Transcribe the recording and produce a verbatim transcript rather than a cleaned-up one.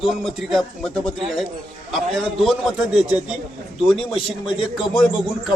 दोन मत्रिका मतपत्रिका आहेत. आपल्याला दोन मतं द्यायची ती दोन्ही मशीनमध्ये कमळ बघून.